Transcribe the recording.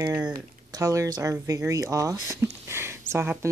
Their colors are very off, so I have to